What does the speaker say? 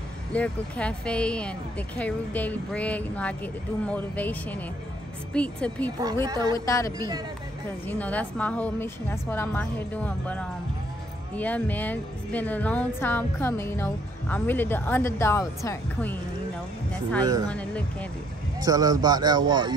Lyrical Cafe and the K-Roo Daily Bread. You know, I get to do motivation and speak to people with or without a beat. Because, you know, that's my whole mission. That's what I'm out here doing. But, yeah, man, it's been a long time coming, you know. I'm really the underdog turned queen, you know. That's how you want to look at it. Tell us about that walk.